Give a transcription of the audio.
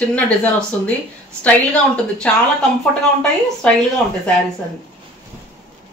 చిన్న డిజైన్ వస్తుంది, స్టైల్గా ఉంటుంది, చాలా కంఫర్ట్గా ఉంటాయి, స్టైల్గా ఉంటాయి శారీస్ అన్ని.